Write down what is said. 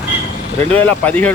2017.